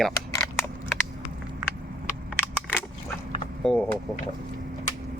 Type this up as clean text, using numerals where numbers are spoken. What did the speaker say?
ഓ ഹോ ഹോ ഹോ.